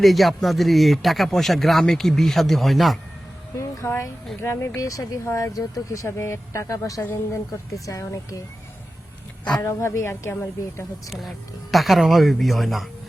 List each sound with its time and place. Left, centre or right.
0.0 s speech: centre
3.6 s speech: left
9.6 s speech: left
11.7 s speech: centre